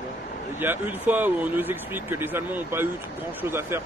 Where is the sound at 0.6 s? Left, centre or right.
Centre.